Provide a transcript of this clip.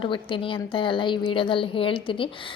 ಬಿಡ್ತೀನಿ ಅಂತ ಎಲ್ಲ ಈ ವಿಡಿಯೋದಲ್ಲಿ ಹೇಳ್ತೀನಿ.